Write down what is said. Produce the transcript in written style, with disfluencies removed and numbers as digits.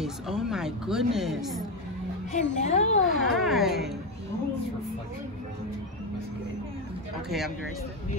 Oh my goodness. Hello. Hi. Okay, I'm Grace.